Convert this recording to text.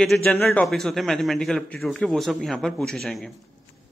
ये जो general topics होते हैं मैथमेटिकल एप्टीट्यूड के, वो सब यहाँ पर पूछे जाएंगे।